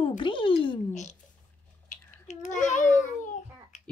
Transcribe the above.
Green.